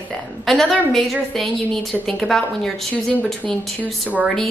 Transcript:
Them. Another major thing you need to think about when you're choosing between two sororities